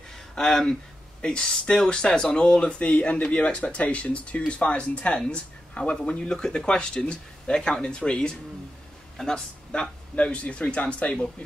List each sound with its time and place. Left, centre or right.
0.4 s speech: centre